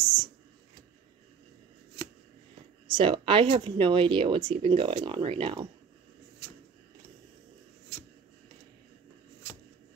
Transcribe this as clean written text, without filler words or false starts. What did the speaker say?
So I have no idea what's even going on right now.